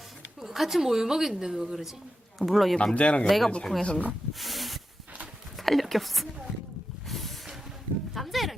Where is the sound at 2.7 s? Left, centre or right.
Left.